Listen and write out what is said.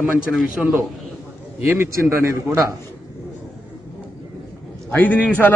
సంబంధించిన విషయంలో ఏమిచ్చిండ్రు అనేది కూడా 5 నిమిషాల.